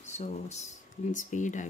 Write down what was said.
So in speed I